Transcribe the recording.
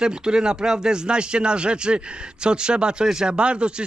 Który naprawdę zna się na rzeczy, co trzeba, co jest. Ja bardzo.